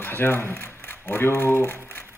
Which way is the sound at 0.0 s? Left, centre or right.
Left.